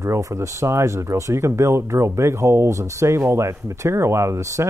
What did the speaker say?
Drill for the size of the drill. So you can drill big holes and save all that material out of the center.